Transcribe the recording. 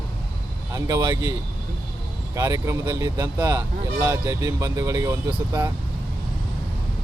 ಅಂಗವಾಗಿ ಕಾರ್ಯಕ್ರಮದಲ್ಲಿ ಇದ್ದಂಥ ಎಲ್ಲ ಜೈ ಭೀಮ್ ಬಂಧುಗಳಿಗೆ ವಂದಿಸುತ್ತಾ.